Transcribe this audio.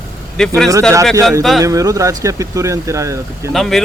Difference ತರಬೇಕಂತ. ನಿಮ್ಮ ವಿರುದ್ಧ ರಾಜಕೀಯ ಪಿತೂರಿ ಅಂತೀರಾ ಅದಕ್ಕೆ? ನಮ್ಮ.